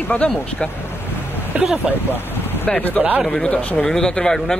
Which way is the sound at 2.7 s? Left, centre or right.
Left.